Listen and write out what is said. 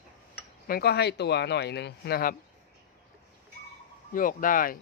มันก็ให้ตัวหน่อยหนึ่งนะครับ โยกได้